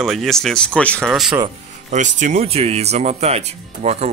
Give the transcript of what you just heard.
Если скотч хорошо растянуть и замотать вокруг.